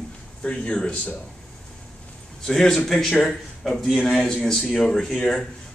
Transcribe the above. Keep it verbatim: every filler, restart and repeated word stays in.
For uracil. So here's a picture of D N A, as you can see over here.